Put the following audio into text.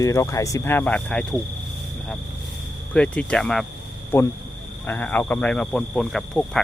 เราขาย 15 บาทขายถูกนะครับ เพื่อที่จะมาปน เอากำไรมาปนกับพวกผัก